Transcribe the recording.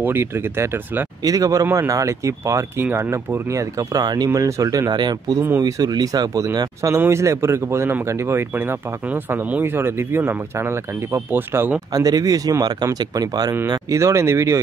ஓடிட்டு இருக்கு தேட்டர்ஸில். இதுக்கப்புறமா நாளைக்கு பார்க்கிங், அன்னபூர்ணி, அதுக்கப்புறம் அனிமல்னு சொல்லிட்டு நிறைய புது மூவிஸும் ரிலீஸ் ஆக போகுதுங்க. ஸோ அந்த மூவிஸில் எப்படி இருக்க போகுதுன்னு நம்ம கண்டிப்பாக வெயிட் பண்ணி தான் பார்க்கணும். ஸோ அந்த மூவிஸோட ரிவ்யூ நம்ம சேனலில் கண்டிப்பாக போஸ்ட் ஆகும். அந்த ரிவ்யூஸையும் மறக்காம செக் பண்ணி பாருங்க. இதோட இந்த வீடியோ.